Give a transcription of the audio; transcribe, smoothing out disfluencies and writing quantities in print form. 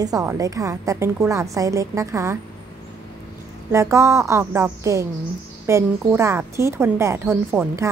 สรเลยค่ะ แต่เป็นกุหลาบไซส์เล็กนะคะ แล้วก็ออกดอกเก่ง เป็นกุหลาบที่ทนแดดทนฝนค่ะ